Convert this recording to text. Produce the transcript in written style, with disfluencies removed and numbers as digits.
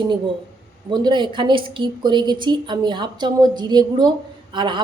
নিব। বন্ধুরা, এখানে স্কিপ করে গেছি আমি হাফ চামচ জিরে গুঁড়ো আর হাফ।